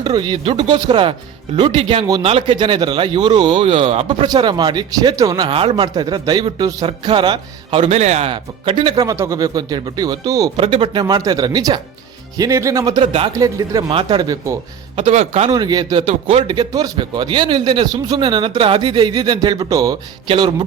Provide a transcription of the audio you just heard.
ಈ ದುಡ್ಡುಗೋಸ್ಕರ ಲೂಟಿ ಗ್ಯಾಂಗ್ ಒಂದು ನಾಲ್ಕೈದು ಜನ ಇದಾರಲ್ಲ, ಇವರು ಅಪಪ್ರಚಾರ ಮಾಡಿ ಕ್ಷೇತ್ರವನ್ನು ಹಾಳು ಮಾಡ್ತಾ ಇದ್ದಾರೆ. ದಯವಿಟ್ಟು ಸರ್ಕಾರ ಅವ್ರ ಮೇಲೆ ಕಠಿಣ ಕ್ರಮ ತಗೋಬೇಕು ಅಂತ ಹೇಳ್ಬಿಟ್ಟು ಇವತ್ತು ಪ್ರತಿಭಟನೆ ಮಾಡ್ತಾ ಇದ್ದಾರೆ. ನಿಜ ಏನಿರಲಿ, ನಮ್ಮ ಹತ್ರ ದಾಖಲೆಗಳಿದ್ರೆ ಮಾತಾಡಬೇಕು ಅಥವಾ ಕಾನೂನಿಗೆ ಅಥವಾ ಕೋರ್ಟ್ಗೆ ತೋರಿಸ್ಬೇಕು. ಅದೇನು ಇಲ್ದೇನೆ ಸುಮ್ಮನೆ ನನ್ನ ಹತ್ರ ಅದಿದೆ ಇದಿದೆ ಅಂತ ಹೇಳ್ಬಿಟ್ಟು ಕೆಲವರು.